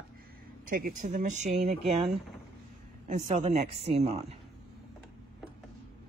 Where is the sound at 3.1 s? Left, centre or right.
Right.